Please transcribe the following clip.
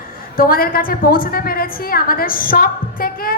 তোমাদের কাছে পৌঁছতে পেরেছি আমাদের সব থেকে।